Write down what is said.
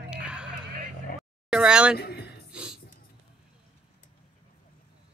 Go, Rylan.